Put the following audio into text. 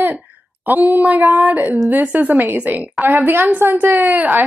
Oh my god, this is amazing. I have the unscented, I